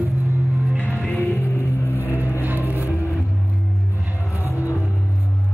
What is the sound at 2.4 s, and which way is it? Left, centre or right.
Music, right.